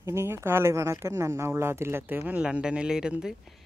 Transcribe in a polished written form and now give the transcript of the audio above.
இனிய காலை வணக்கம். நான் நவுலா தில்லைத்தேவன், லண்டனிலிருந்து.